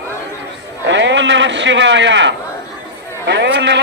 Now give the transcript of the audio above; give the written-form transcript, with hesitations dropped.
ఓం నమ శివాయ, ఓం నమ.